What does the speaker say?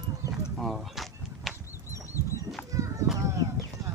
Oh.